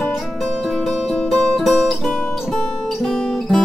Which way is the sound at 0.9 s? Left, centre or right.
Centre.